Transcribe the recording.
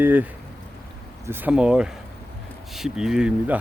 이제 3월 11일입니다.